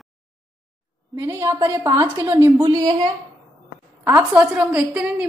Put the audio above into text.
मैंने यहाँ पर ये 5 किलो नींबू लिए हैं। आप सोच रहे होंगे इतने।